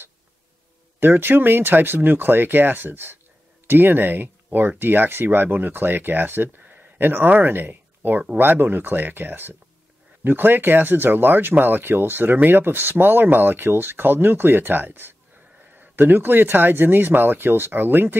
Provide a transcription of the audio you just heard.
There are two main types of nucleic acids, DNA, or deoxyribonucleic acid, and RNA, or ribonucleic acid. Nucleic acids are large molecules that are made up of smaller molecules called nucleotides. The nucleotides in these molecules are linked